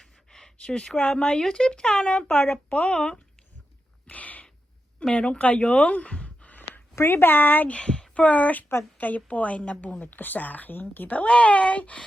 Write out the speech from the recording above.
Subscribe my YouTube channel para po meron kayong free bag first pag kayo po ay nabunot ko sa aking giveaway.